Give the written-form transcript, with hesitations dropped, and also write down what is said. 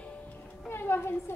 We're going to go ahead and sit.